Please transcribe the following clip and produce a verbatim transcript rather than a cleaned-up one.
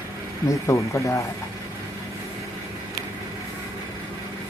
มีศูนย์ก็ได้